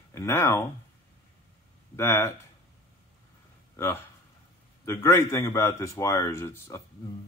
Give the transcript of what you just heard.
And now that, the great thing about this wire is it's a